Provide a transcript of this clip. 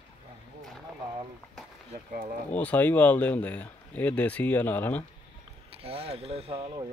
رنگ ہون نا لال یا کالا۔ اوہ ساہیوال دے ہوندے آ، ایہہ دیسی آ نال، ہے نا؟ ایہہ اگلے سال ہو۔